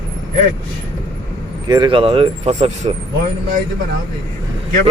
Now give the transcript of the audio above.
Hiç. Geri kalanı fasafiso. Boynum eğdim ben abi.